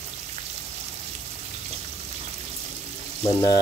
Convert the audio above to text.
Mình.